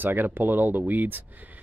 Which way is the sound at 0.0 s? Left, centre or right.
Right.